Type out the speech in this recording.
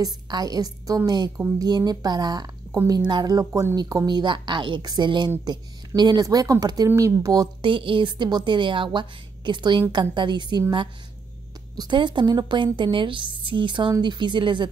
Ay, esto me conviene para combinarlo con mi comida. Ay, excelente. Miren, les voy a compartir mi bote, este bote de agua que estoy encantadísima. Ustedes también lo pueden tener si son difíciles de